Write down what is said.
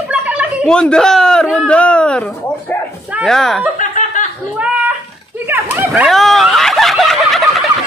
Belakang lagi. Mundur, mundur. Oke. Ya. 2, 3. Ayo.